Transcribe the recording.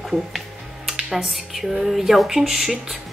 Parce qu'il n'y a aucune chute.